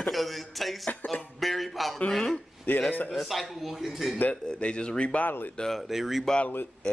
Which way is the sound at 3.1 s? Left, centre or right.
Centre.